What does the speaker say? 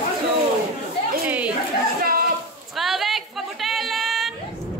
2, 1. Træd væk fra modellen!